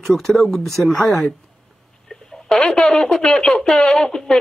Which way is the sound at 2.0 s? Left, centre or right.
Centre.